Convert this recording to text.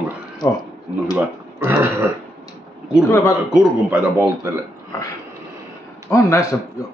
Oh. No hyvä. Kurkunpäitä polttelee. On näissä.